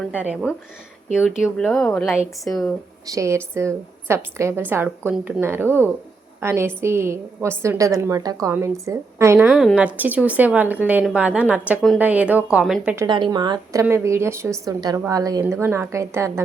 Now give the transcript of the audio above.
ఉంటారేమో, యూట్యూబ్లో likes, shares, subscribers అడుక్కుంటున్నారు అనేసి వస్తుంటుంది అనమాట కామెంట్స్. అయినా నచ్చి చూసే వాళ్ళకి లేని బాధ, నచ్చకుండా ఏదో కామెంట్ పెట్టడానికి మాత్రమే వీడియోస్ చూస్తుంటారు వాళ్ళు, ఎందుకో నాకైతే అర్థం.